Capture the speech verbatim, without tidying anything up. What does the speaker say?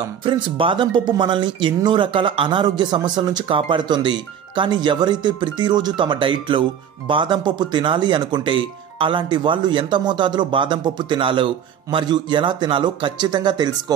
Friends, బాదం పప్పు మనల్ని ఎన్నో రకాల అనారోగ్య సమస్యల నుంచి కాపాడుతుంది. కానీ ఎవరైతే ప్రతిరోజు తమ డైట్లో బాదం పప్పు తినాలి అనుకుంటే అలాంటి వాళ్ళు ఎంత మోతాదులో బాదం పప్పు తినాలో మరియు ఎలా తినాలో ఖచ్చితంగా తెలుసుకో.